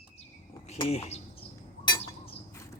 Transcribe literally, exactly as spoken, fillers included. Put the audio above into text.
โอเค